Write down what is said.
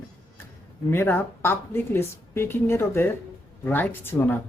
মেয়েরা publicly speaking এর ওদের রাইট ছিল না।